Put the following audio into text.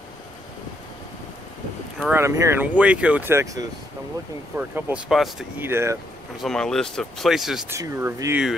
All right, I'm here in Waco, Texas. I'm looking for a couple spots to eat at. It was on my list of places to review.